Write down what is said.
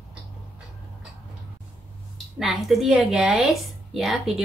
Nah, itu dia guys ya video.